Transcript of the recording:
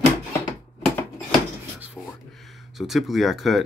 That's 4. So typically I cut